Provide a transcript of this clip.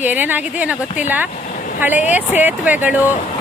ಏನೇನಾಗಿದೆ ಏನೋ ಗೊತ್ತಿಲ್ಲ. ಹಳೆಯ ಸೇತುವೆಗಳು.